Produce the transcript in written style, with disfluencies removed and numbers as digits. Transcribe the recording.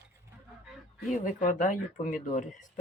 І викладаю помідори.